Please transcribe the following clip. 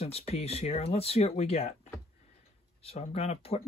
Piece here, and let's see what we get. So I'm going to put